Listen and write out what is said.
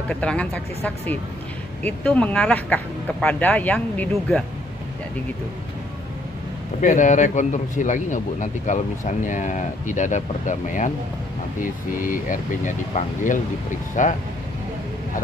Keterangan saksi-saksi itu mengarahkah kepada yang diduga, jadi gitu. Tapi ada rekonstruksi lagi nggak, Bu? Nanti kalau misalnya tidak ada perdamaian, nanti si RB-nya dipanggil, diperiksa, ada.